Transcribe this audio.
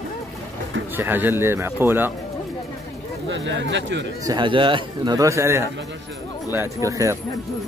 شي حاجة اللي معقولة، شي حاجة ما نهضروش عليها. الله يعطيك الخير.